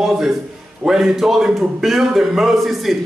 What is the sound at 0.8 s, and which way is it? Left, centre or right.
A man's voice, centre.